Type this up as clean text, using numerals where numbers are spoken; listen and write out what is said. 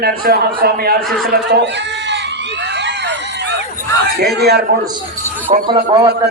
నరసింహస్వామి ఆశీస్సులతో KGR bulls Koppula Govardhan.